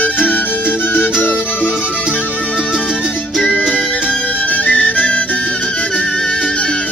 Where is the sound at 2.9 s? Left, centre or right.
Right.